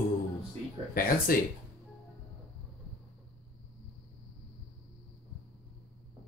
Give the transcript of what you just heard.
Secrets. Fancy.